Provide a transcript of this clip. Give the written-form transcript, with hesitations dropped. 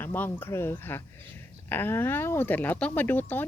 มองเคลอค่ะ อ้าวแต่เราต้องมาดูต้น